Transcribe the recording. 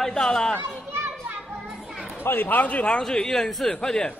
快到啦！快点爬上去，爬上去，一人一次，快点。